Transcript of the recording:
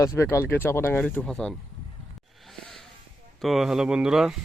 আসবে কালকে চাপাডাঙ্গা ঋতু হাসান। তো হ্যালো বন্ধুরা,